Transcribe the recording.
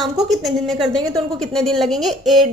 को कितने दिन में कर देंगे, तो उनको कितने दिन लगेंगे, 8।